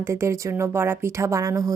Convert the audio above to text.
জন্য বড়া পিঠা বানানো।